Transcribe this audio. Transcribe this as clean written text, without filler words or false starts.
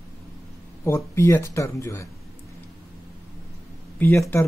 और pth term जो है, pth term.